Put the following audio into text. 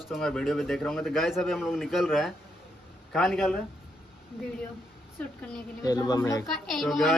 Video भी देख रहा हूँ। तो गाइस अभी हम लोग निकल रहे हैं, कहाँ निकल रहे हैं? वीडियो शूट करने के लिए, एल्बम है। तो।